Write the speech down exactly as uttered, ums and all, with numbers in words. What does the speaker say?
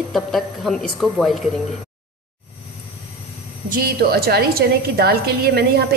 तब तक हम इसको बॉईल करेंगे। जी तो अचारी चने की दाल के लिए मैंने यहाँ पे।